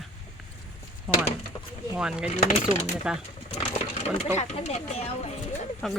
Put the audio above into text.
ฮ้อน ฮ้อนก็อยู่ในซุ้มเนี่ยค่ะ ฝนตก